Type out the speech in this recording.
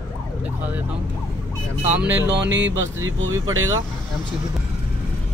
दिखा देता हूँ। सामने लोनी बस डिपो भी पड़ेगा।